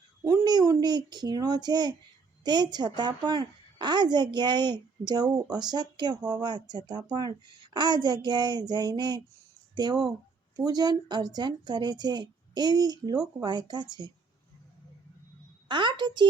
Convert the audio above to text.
ઊંડી ઊંડી ખીણો છે, તે છતાં પણ આ જગ્યાએ જવું અશક્ય હોવા છતાં પણ આ જગ્યાએ જઈને તેઓ પૂજન અર્ચન કરે છે એવી લોકવાયકા છે. 8.